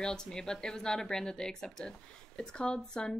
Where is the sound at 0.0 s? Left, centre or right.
Centre.